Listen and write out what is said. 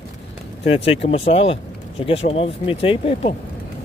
Tin of tikka masala. So guess what I'm having for my tea, people?